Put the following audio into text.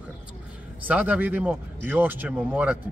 Hrvatsku. Sada vidimo, još ćemo morati.